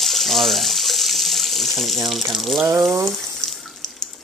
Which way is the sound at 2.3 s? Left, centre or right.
Centre.